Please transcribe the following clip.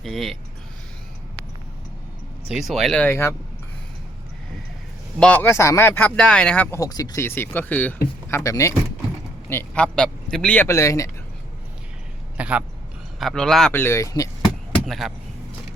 นี่ สวยๆเลยครับ เบาะก็สามารถพับได้นะครับ60 40ก็คือพับแบบนี้ นี่พับแบบเรียบๆไปเลยเนี่ย นะครับ พับโลล่าไปเลยเนี่ย นะครับ